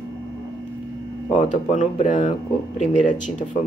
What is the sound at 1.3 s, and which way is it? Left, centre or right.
Speech, left.